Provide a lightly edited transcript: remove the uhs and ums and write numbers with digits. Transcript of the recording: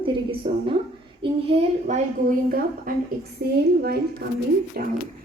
ತಿರುಗಿಸೋಣ. Inhale while going up and exhale while coming down.